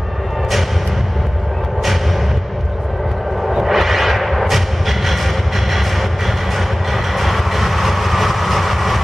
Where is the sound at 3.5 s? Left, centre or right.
Centre.